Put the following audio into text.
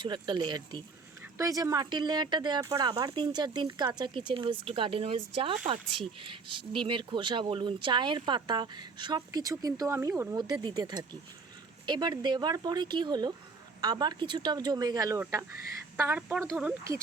একটা লেয়ার দিই। তো এই যে মাটির লেয়ারটা দেওয়ার পর আবার 3-4 দিন কাঁচা kitchen West, garden West যা পাচ্ছি, ডিমের খোসা বলুন, চায়ের পাতা, সব কিছু কিন্তু আমি ওর মধ্যে দিতে থাকি। এবার দেওয়ার পরে কি হলো, আবার কিছুটা জমে গেল ওটা। তারপর ধরুন কিছু।